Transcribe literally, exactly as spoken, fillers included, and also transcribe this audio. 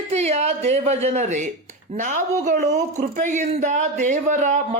ಪ್ರೀತಿಯ ದೇವಜನರೇ, ನಾವುಗಳು ಕೃಪೆಯಿಂದ ದೇವರ.